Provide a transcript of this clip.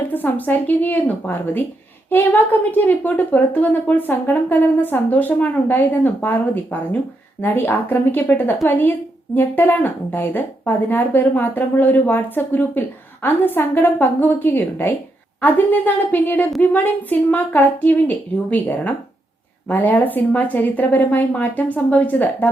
സംസാരിക്കുകയായിരുന്നു Parvathi. Hema committee report പുറത്തു വന്നപ്പോൾ സങ്കടം കലർന്ന സന്തോഷമാണ് ഉണ്ടായതെന്നും പാർവതി പറഞ്ഞു. നടി ആക്രമിക്കപ്പെട്ടത് വലിയ ഞെട്ടലാണ് ഉണ്ടായത്. 16 പേർ മാത്രമുള്ള ഒരു വാട്സപ്പ് ഗ്രൂപ്പിൽ അന്ന് സങ്കടം പങ്കുവയ്ക്കുകയുണ്ടായി. അതിൽ നിന്നാണ് പിന്നീട് women in cinema കളക്റ്റീവിന്റെ രൂപീകരണം. മലയാള സിനിമ ചരിത്രപരമായി മാറ്റം സംഭവിച്ചത്.